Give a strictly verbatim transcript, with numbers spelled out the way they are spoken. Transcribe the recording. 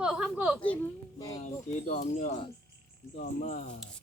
Ham go. Ma ki dom nyo. Dom ma.